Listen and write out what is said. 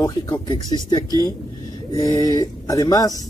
Que existe aquí. Además